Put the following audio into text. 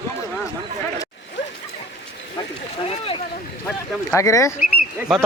ಹಾಕಿರಿ.